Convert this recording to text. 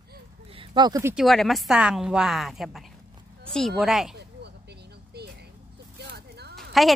เว้าคือพี่จัวเลยมาสร้างว่าแถบบัดนี้ สี่บ่ได้ เปิดหัวก็เป็นอีกน้องเตี้ยสุดยอดแท้เนาะ ไผเฮ็ด